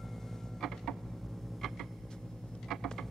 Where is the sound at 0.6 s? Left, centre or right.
Centre.